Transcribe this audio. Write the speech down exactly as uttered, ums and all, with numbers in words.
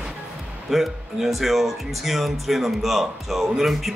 네, 안녕하세요. 김승현 트레이너입니다. 자, 오늘은